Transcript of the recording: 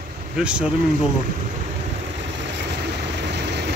5,5 миң доллар.